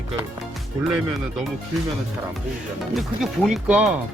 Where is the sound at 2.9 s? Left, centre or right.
Centre.